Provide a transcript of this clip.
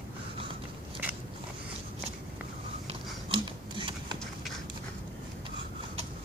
(no speech)